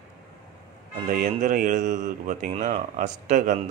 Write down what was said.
அந்த எந்திரம் எழுதுறதுக்கு பார்த்திங்கன்னா அஷ்டகந்தம்.